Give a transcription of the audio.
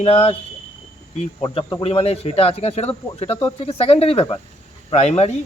না কি পর্যাপ্ত পরিমাণে সেটা আছে কিনা, সেটা তো হচ্ছে কি সেকেন্ডারি ব্যাপার, প্রাইমারি।